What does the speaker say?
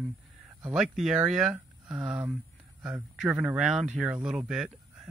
I like the area. I've driven around here a little bit.